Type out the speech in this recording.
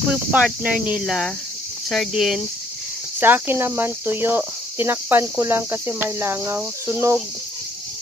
Po yung partner nila, sardines. Sa akin naman, tuyo. Tinakpan ko lang kasi may langaw. Sunog.